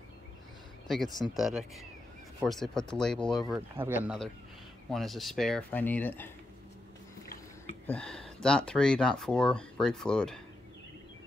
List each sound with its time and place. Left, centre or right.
0.8 s speech: centre
7.8 s speech: centre